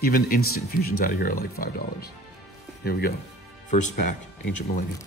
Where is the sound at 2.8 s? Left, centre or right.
Left.